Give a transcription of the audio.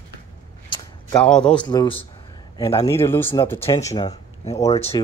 Got all those loose, and I need to loosen up the tensioner in order to